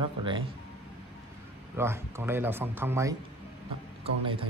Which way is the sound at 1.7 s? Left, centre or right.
Centre.